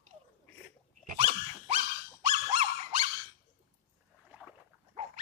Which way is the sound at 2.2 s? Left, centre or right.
Right.